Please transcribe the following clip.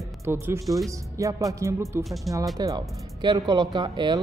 Todos os dois, e a plaquinha Bluetooth aqui na lateral. Quero colocar ela.